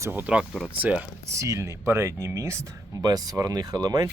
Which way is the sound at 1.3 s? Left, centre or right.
Right.